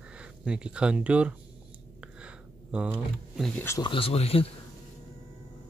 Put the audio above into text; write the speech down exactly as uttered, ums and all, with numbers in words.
Мінекей, кондер, мінекей, шторкасы бар екен.